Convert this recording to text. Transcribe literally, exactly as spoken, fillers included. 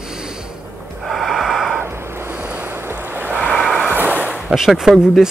À chaque fois que vous descendez,